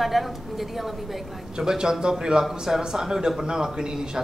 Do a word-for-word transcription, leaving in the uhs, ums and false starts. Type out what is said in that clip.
Dan untuk menjadi yang lebih baik lagi. Coba contoh perilaku, saya rasa Anda udah pernah lakuin inisiatif.